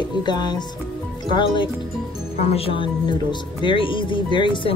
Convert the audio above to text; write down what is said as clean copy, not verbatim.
You guys, garlic Parmesan noodles. Very easy, very simple.